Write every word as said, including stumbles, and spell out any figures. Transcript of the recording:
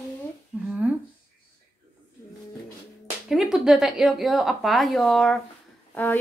Mm-hmm. Can you put the your, your apa your uh,